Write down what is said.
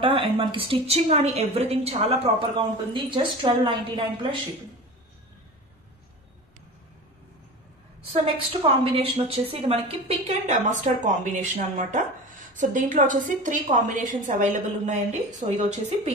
And మనకి stitching కానీ everything చాలా ప్రాపర్ గా ఉంటుంది. Just 1299 plus shipping. So next combination వచ్చేసి ఇది మనకి pink and mustard combination అనమాట. సో దీంట్లో వచ్చేసి 3 కాంబినేషన్స్ అవైలబుల్ ఉన్నాయండి. సో ఇది వచ్చేసి పింక్.